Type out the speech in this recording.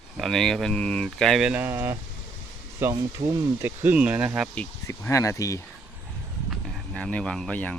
ตอนนี้ก็เป็นใกล้เวลา2 ทุ่มจะครึ่งแล้วนะครับ อีก 15 นาที น้ำในวังก็ยัง